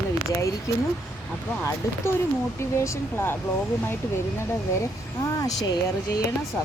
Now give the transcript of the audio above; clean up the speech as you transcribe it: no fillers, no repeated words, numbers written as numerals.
വിചാരിക്കുന്നു. അപ്പോൾ അടുത്തൊരു മോട്ടിവേഷൻ ബ്ലോഗുമായിട്ട് വരുന്നത് വരെ ഷെയർ ചെയ്യണം.